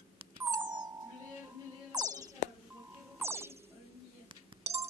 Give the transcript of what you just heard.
Nu leer jag på så här, blockerar.